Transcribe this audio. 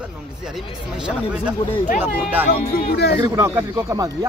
Nimeongezea remix, maisha yanakwenda, tuna burudani. Lakini kuna wakati ilikuwa kama.